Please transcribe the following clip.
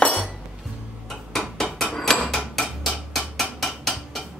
(no speech)